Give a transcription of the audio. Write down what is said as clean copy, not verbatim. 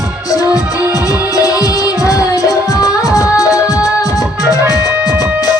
Suci.